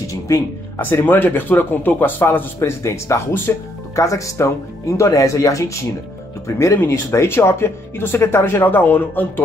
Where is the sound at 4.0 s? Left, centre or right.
Left.